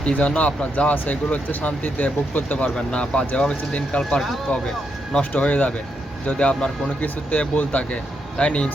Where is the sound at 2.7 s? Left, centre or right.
Centre.